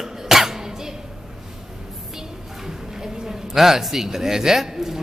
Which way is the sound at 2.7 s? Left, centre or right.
Centre.